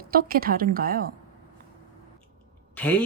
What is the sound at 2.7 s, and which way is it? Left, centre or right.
Speech, centre.